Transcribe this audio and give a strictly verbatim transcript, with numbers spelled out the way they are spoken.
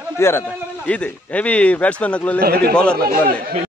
ತೀರತ ಇದು heavy batsman ನಕಲಲ್ಲಿ, heavy bowler ನಕಲಲ್ಲಿ.